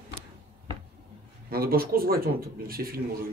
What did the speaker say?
Надо башку звать, он-то, блин, все фильмы уже.